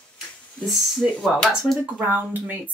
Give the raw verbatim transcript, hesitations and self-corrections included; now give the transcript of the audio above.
The sea, well, that's where the ground meets.